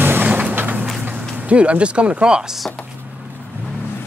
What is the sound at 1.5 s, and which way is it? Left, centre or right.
Speech, right.